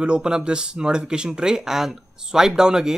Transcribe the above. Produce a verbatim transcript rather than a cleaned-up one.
We'll open up this notification tray and swipe down again.